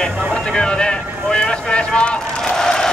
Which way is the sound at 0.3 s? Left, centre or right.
Centre.